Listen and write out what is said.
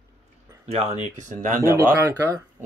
Yani ikisinden de var. Kanka.